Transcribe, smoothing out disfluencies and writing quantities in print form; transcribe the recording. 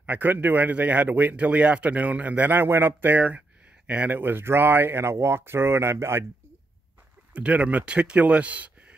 I couldn't do anything. I had to wait until the afternoon. And then I went up there, and it was dry, and I walked through, and I did a meticulous